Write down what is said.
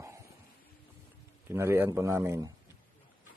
Tinalian po namin.